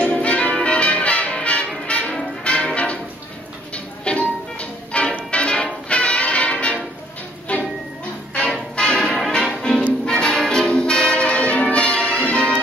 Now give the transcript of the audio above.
(no speech)